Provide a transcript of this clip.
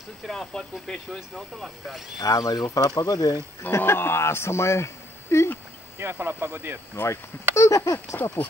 Se eu tirar uma foto com o peixe hoje, senão eu tô lascado. Ah, mas eu vou falar pagodeiro, hein? Nossa, mas... Quem vai falar pro pagodeiro? Nós. Escapou.